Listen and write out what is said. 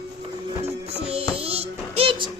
2, 3.